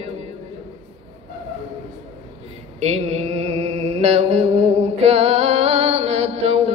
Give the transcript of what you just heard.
إنه كان.